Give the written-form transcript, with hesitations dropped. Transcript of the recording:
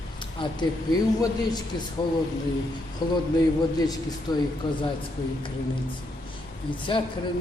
А ти пив водички з холодної, холодної водички з тої козацької криниці. І ця криниця.